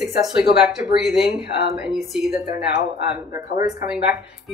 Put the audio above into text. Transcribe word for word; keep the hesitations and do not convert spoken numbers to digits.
Successfully go back to breathing, um, and you see that they're now, um, their color is coming back. You